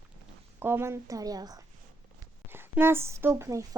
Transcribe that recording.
В коментарях. Наступний.